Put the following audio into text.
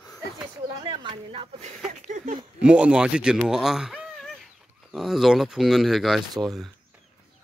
Mo no ki kin ho a. Jong la phung ngan he guys, so he.